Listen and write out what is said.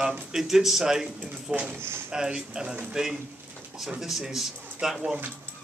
It did say in the form A ln B, so this is that one.